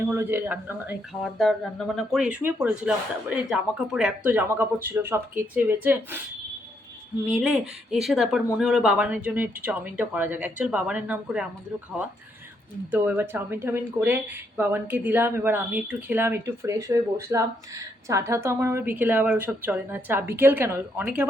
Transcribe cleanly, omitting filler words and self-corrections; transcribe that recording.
হলো যে রান্না খাবার দাবার রান্নাবান্না করে শুয়ে পড়েছিলাম। তারপরে জামা কাপড়, এত জামা কাপড় ছিল সব কেচে বেচে মেলে এসে তারপর মনে হলো বাবানের জন্য একটু চাউমিনটা করা যাক। অ্যাকচুয়াল বাবানের নাম করে আমাদেরও খাওয়া। তো এবার চাউমিন টাউমিন করে বাবানকে দিলাম, এবার আমি একটু খেলাম, একটু ফ্রেশ হয়ে বসলাম। চাটা তো আমার আবার বিকেলে আবার ওসব চলে না, চা বিকেল কেন, অনেকে আবার।